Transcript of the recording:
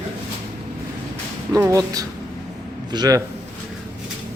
Ну от, вже.